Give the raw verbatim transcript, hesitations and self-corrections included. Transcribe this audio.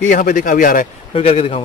ये यहाँ पे देखा अभी आ रहा है, मैं भी करके दिखाऊंगा।